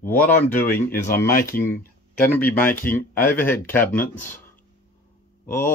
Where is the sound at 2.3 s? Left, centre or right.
Centre.